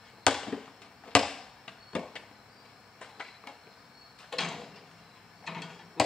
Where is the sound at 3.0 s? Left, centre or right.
Left.